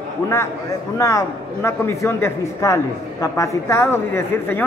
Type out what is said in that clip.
Una comisión de fiscales capacitados y decir, señor.